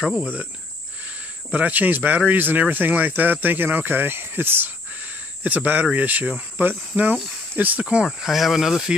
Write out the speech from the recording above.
Trouble with it. But I changed batteries and everything like that, thinking, okay, it's a battery issue. But no, it's the corn. I have another feeder.